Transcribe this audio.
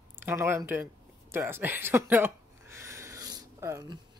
I don't know what I'm doing. Don't ask me. I don't know.